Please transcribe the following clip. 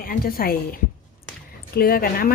อันจะใส่ เกลือกับน้ำ